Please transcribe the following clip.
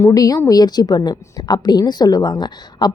முடியும், முயற்சி பண்ணு அப்படின்னு சொல்லுவாங்க.